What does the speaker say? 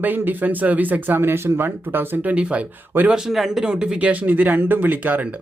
Defence Service Examination 1 2025. ഒരു വർഷം രണ്ട് നോട്ടിഫിക്കേഷൻ, ഇത് രണ്ടും വിളിക്കാറുണ്ട്.